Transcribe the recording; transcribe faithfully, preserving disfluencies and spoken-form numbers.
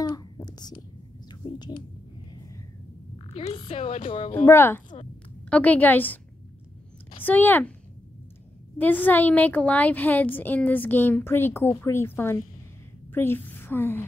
Let's see. This region. You're so adorable. Bruh. Okay, guys. So, yeah. This is how you make live heads in this game. Pretty cool, pretty fun. Pretty fun.